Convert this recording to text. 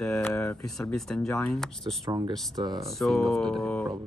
The Crystal Beast Engine. It's the strongest thing of the deck, probably.